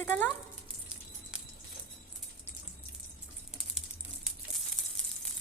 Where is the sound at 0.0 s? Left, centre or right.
Centre.